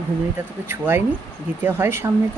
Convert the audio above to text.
ঘুগনিটা তোকে ছোঁয়ায়নি, দিতে হয় সামনে।